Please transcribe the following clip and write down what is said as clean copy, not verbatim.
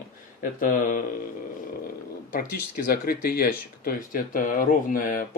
Это практически закрытый ящик, то есть это ровная